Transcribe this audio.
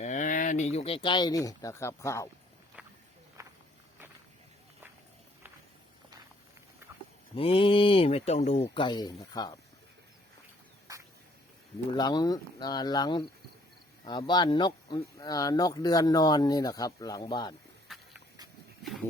นี่อยู่ใกล้ๆนี่นะครับข้าว นี่ไม่ต้องดูไกลนะครับ อยู่หลังบ้านนกเดือนนอนนี่นะครับ หลังบ้าน